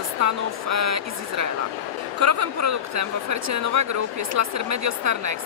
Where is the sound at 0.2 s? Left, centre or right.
Right.